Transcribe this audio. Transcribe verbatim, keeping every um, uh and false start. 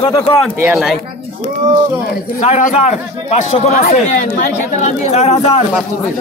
কতক্ষণ? চার হাজার পাঁচশো কম আছে। চার হাজার।